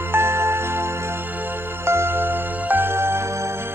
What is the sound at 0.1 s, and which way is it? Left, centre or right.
Music, right.